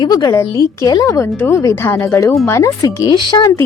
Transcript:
ಇವುಗಳಲ್ಲಿ ಕೆಲವೊಂದು ವಿಧಾನಗಳು ಮನಸ್ಸಿಗೆ ಶಾಂತಿ.